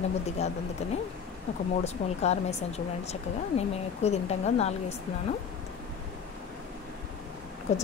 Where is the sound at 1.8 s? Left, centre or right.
Left.